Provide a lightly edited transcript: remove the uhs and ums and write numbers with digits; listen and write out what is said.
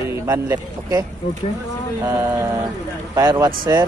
Manlep, okay? Okay. Fire watcher.